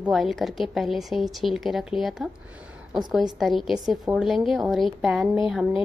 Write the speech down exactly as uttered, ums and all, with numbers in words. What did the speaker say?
Boil करके पहले से ही छील के रख लिया था, उसको इस तरीके से फोड़ लेंगे। और एक पैन में हमने।